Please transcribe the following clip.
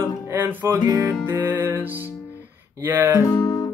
and forget this. Yeah.